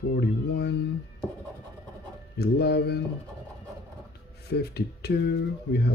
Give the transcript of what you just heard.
41, 11, 52. We have